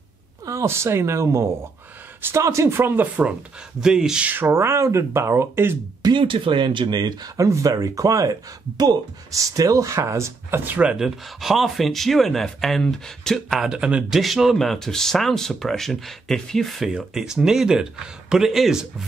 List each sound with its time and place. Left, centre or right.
0.7 s speech: right
3.8 s speech: centre
4.3 s speech: right
6.0 s speech: right
7.3 s speech: right
10.8 s speech: centre
13.6 s speech: centre
14.1 s speech: centre
16.9 s speech: centre